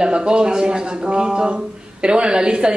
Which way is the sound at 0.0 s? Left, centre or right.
Right.